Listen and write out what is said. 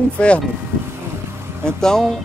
Inferno. Então,